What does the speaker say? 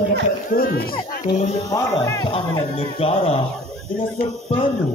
Dapat terus memelihara keamanan negara dengan sepenuh.